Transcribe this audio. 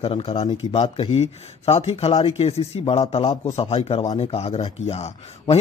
कराने की बात कही। साथ ही खलारी के एसीसी बड़ा तालाब को सफाई करवाने का आग्रह किया। वहीं।